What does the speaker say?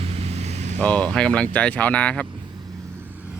ก็ให้กำลังใจชาวนาครับ